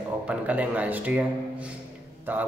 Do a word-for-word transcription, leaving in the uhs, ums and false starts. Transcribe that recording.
Open कर लेंगे, ठीक है। तो।